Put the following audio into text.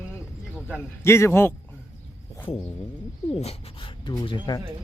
26 ตัน 26โอ้โห ดูสิฮะ